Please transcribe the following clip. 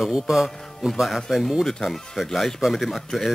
Europa und war erst ein Modetanz, vergleichbar mit dem aktuellen.